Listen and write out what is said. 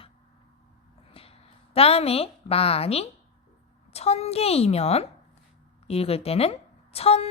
다음에 만이 1000개이면 읽을 때는 천.